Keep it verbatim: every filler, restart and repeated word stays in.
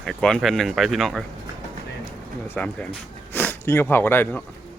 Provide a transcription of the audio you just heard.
ให้ก้อนแผ่นหนึ่งไปพี่น้องเอ้ย เหลือสามแผ่น กินกะเพราก็ได้ด้วยเนาะ